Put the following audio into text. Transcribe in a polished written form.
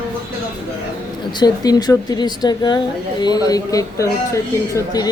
আচ্ছা, 330 টাকা। এই কেকটা হচ্ছে 330।